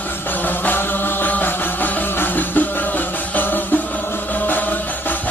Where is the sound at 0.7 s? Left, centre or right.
Left.